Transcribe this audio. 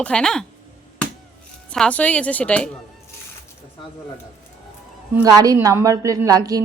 খায় না, শ্বাস হয়ে গেছে সেটাই। গাড়ির নাম্বার প্লেট লাগিয়ে।